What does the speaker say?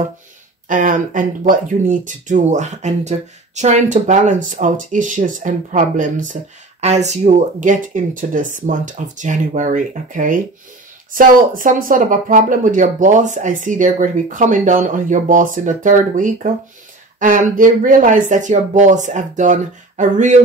And what you need to do, and trying to balance out issues and problems as you get into this month of January, okay? So some sort of a problem with your boss. I see they're going to be coming down on your boss in the third week. They realize that your boss have done a real